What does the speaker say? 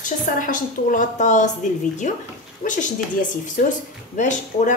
الصراحة نطول غطاس ديال الفيديو باش ندي ديال سيفسوس باش.